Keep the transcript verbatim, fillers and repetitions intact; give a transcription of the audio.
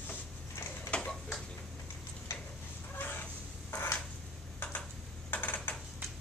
Yeah, it's about fifteen.